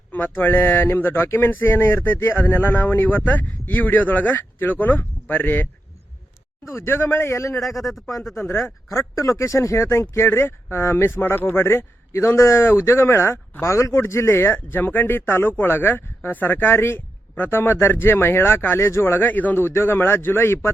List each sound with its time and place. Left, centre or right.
0.1 s speech: left
6.7 s speech: left
7.6 s speech: centre
8.4 s speech: left
8.9 s speech: left